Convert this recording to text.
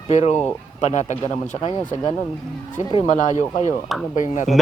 Pero panatag ka naman sa kanya sa ganun. Siyempre malayo kayo. Ano ba yung nararamdaman?